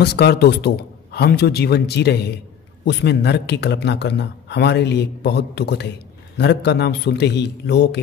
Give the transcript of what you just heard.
नमस्कार दोस्तों, हम जो जीवन जी रहे हैं उसमें नरक की कल्पना करना हमारे लिए बहुत दुखद है। नरक का नाम सुनते ही लोगों के।